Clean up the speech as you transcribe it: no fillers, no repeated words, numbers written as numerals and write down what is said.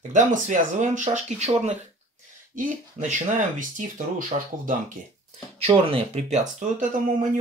Тогда мы связываем шашки черных и начинаем вести вторую шашку в дамки. Черные препятствуют этому маневру.